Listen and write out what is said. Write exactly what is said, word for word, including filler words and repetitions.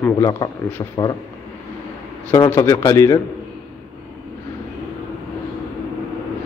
مغلقة مشفرة. سننتظر قليلا.